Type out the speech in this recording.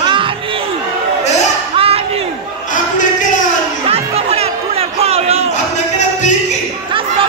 Ani? Ani? Akulekera ani? Tasobola tuleka oyo. Akulekera Piiki?